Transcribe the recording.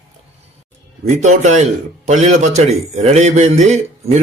Without oil పల్లీల పచ్చడి ready అయిపోయింది. మీరు.